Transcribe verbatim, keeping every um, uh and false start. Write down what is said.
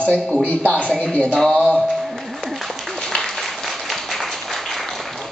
声鼓励，大声一点哦。